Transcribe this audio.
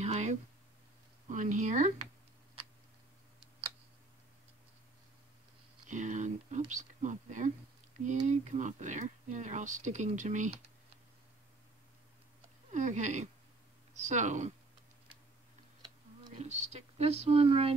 Hive on here. And, oops, come off there. Yeah, come off of there. Yeah, they're all sticking to me. Okay, so we're going to stick this one right